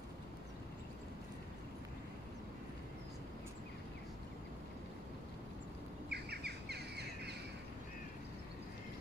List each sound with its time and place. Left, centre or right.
6.0 s bird: right